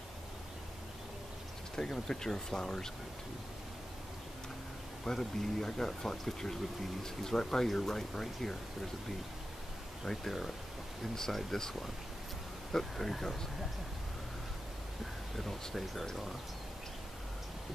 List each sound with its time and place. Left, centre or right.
1.8 s speech: centre
5.0 s speech: centre
10.0 s speech: centre
12.7 s speech: centre
15.3 s speech: centre